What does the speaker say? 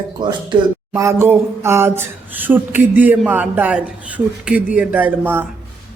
কষ্ট। মা গো, আজ শুটকি দিয়ে মা ডাইল, শুটকি দিয়ে ডাইল মা।